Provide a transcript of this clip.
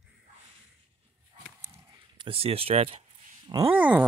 Let's see a stretch. Oh.